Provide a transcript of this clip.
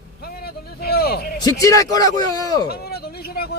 카메라 돌리세요. 직진할 거라고요. 카메라 돌리시라고요.